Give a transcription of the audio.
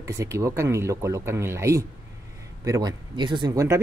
Que se equivocan y lo colocan en la I. Pero bueno, eso se encuentra bien.